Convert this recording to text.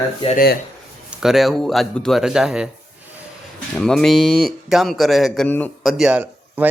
અત્યારે ઘરે હું, આજ બુધવાર રજા છે. મમ્મી કામ કરે છે ઘરનું. અત્યારે.